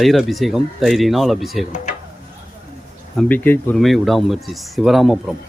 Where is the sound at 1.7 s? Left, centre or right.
Left.